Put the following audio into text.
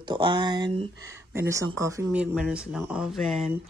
Tuan, meron silang coffee milk, meron silang oven.